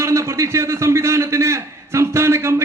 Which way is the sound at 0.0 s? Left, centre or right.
Right.